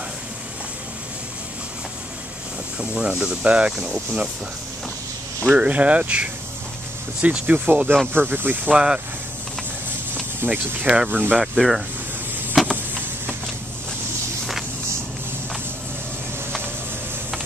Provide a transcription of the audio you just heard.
I'll come around to the back and open up the rear hatch. The seats do fold down perfectly flat. Makes a cavern back there.